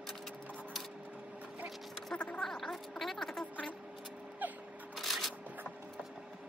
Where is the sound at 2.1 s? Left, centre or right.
Left.